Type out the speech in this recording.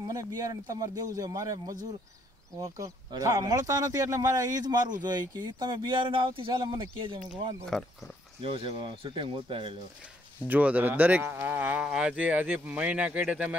મને બિયારણ તમારે દેવું જોઈએ, મારે મજૂર મળતા નથી એટલે મારે એ જ મારવું જોઈએ કે તમે બિયારણ આવતી સાલે મને કહેજો. મેં વાંધો. ખરું ખરું. જો છે શૂટિંગ ઉતારેલો. જુઓ તમે દરેક આજે મહિના કઈડે તમે.